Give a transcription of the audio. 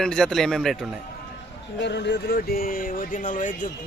రెండు జతలు ఏమేమి రేటు ఉన్నాయి? ఇంకా రెండు జతలు ఒకటి 45 చెప్తున్నా.